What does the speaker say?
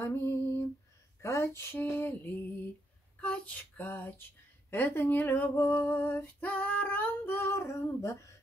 Камин, качели, кач-кач, это не любовь, таранда-ранда.